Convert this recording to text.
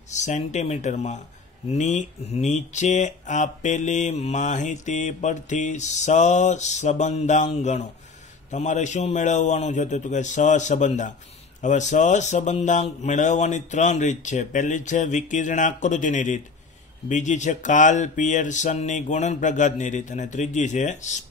સેન્ટીમીટરમાં ની નીચે આપેલી માહિતી પરથી સહસંબંધાંક ગણો. તમારે શું મેળવવાનું છે? તો કે સહસંબંધાંક. હવે સહસંબંધાંક મેળવવાની ત્રણ રીત છે. પહેલી છે વિકિરણ આકૃતિની રીત, બીજી છે કાર્લ પિયર્સનની ગુણન પ્રઘાતની રીત અને ત્રીજી છે.